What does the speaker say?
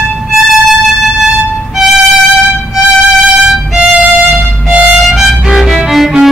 (no speech)